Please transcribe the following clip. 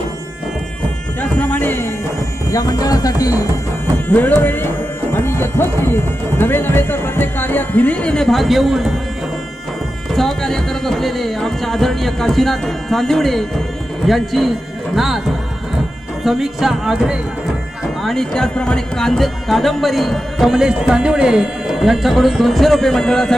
त्याचप्रमाणे या मंडळासाठी वेळोवेळी आणि यथोचित नवे नवे तर प्रत्येक कार्यात हिरिरीने भाग घेऊन सहकार्य करत असलेले आमच्या आदरणीय काशीनाथ चांदिवडे यांची नात समीक्षा आगरे आणि त्याचप्रमाणे कादंबरी कमलेश चांदिवडे यांच्याकडून 200 रुपये मंडळासाठी.